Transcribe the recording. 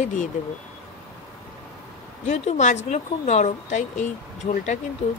দিয়ে দেব। যেহেতু মাছগুলো খুব নরম, তাই এই ঝোলটা কিন্তু